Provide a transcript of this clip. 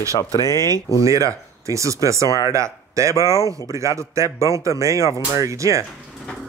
Deixar o trem. O Neira tem suspensão a ar da Tebão. Obrigado, Tebão também, ó. Vamos na erguidinha.